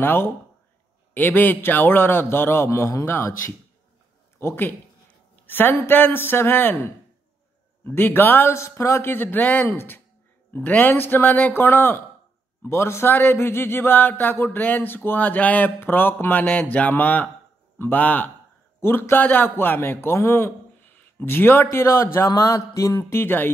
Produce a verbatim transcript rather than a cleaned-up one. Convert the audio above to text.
Now ଏବେ ଚାଉଳର ଦର ମହଙ୍ଗା ଅଛି। Okay, sentence seven. The girl's frock is drenched. Drenched ମାନେ କ'ଣ? ବର୍ଷାରେ ଭିଜିଯିବାଟାକୁ ଡ୍ରେଞ୍ଚ କୁହାଯାଏ। ଫ୍ରକ୍ ମାନେ ଜାମା ବା କୁର୍ତ୍ତା ଯାହାକୁ ଆମେ କହୁ। ଝିଅଟିର ଜାମା ତିନ୍ତି ଯାଇ।